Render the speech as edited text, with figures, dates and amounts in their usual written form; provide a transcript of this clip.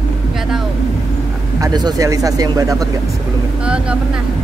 Nggak tahu. Ada sosialisasi yang Mbak dapat nggak sebelumnya? Nggak pernah.